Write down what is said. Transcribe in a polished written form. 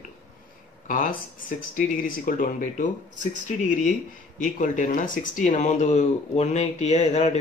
Cos 60 degree equal to 1 by 2. 60 degree equal to என்னன்னா 60 நம்ம வந்து 180 எதால்?